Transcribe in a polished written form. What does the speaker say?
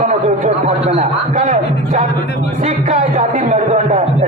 কোনো দুর্যোগ থাকবে না। কেন? শিক্ষায় জাতির মেরুদণ্ড।